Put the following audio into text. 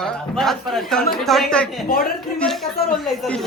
परत परत. Third take. Border 3 मध्ये कसा रोल द्यायचा?